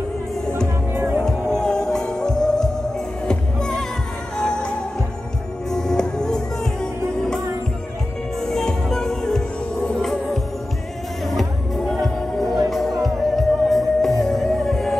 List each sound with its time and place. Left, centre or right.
0.9 s music: right
1.2 s music: centre
8.4 s music: centre